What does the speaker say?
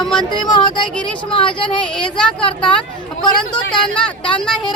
मंत्री महोदय गिरीश महाजन हे ये जा करतात, परंतु त्यांना.